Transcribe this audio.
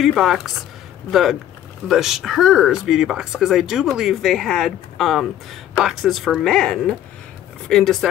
Beauty box, the Hers beauty box, because I do believe they had boxes for men in December.